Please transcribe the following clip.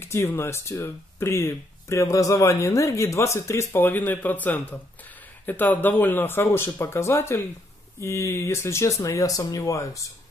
Эффективность при преобразовании энергии 23,5%. Это довольно хороший показатель, и, если честно, я сомневаюсь.